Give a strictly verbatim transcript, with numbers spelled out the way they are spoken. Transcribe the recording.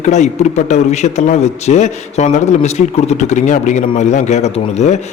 இப்படிப்பட்ட ஒரு விஷயத்தெல்லாம் வச்சு ஸோ அந்த இடத்துல மிஸ்லீட் கொடுத்துட்ருக்கிறீங்க அப்படிங்கிற மாதிரி தான் கேட்க தோணுது.